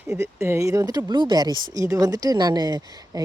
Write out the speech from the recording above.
இது வந்துட்டு ப்ளூபெர்ரிஸ். இது வந்துட்டு நான்.